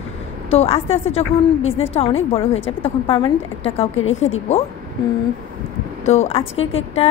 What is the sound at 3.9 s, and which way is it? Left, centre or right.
Speech, left.